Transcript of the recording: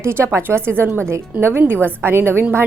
मराठीच्या पाचव्या सीझनमध्ये नवीन दिवस आणि नवीन भांडी.